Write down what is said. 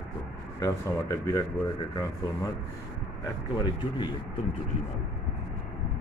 তো ট্রান্সফরমারটা বিরাট বড় একটা ট্রান্সফরমার, একেবারে জটিল, একদম জটিল মাল।